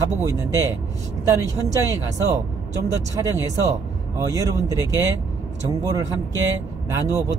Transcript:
가보고 있는데, 일단은 현장에 가서 좀 더 촬영해서 여러분들에게 정보를 함께 나누어 보도록.